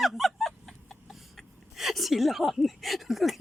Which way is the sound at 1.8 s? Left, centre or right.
Centre.